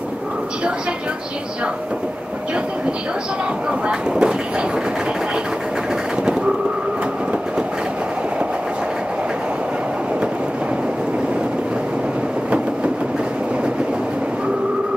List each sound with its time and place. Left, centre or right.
3.8 s speech: centre